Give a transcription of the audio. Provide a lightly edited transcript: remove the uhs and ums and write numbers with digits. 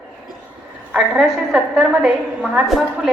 1870मध्ये Mahatma Phule.